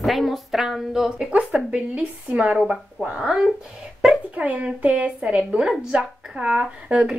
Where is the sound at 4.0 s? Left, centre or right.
Centre.